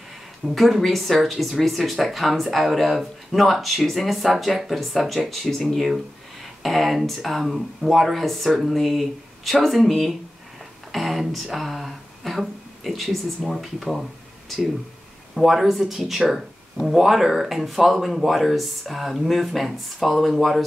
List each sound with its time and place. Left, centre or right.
0.6 s speech: centre
15.3 s speech: centre